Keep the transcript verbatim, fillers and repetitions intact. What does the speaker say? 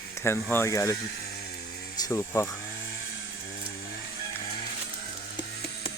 Tənha gəlib çılpaq.